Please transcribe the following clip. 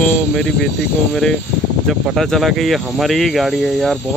तो मेरी बेटी को मेरे जब पता चला कि ये हमारी ही गाड़ी है यार, बहुत।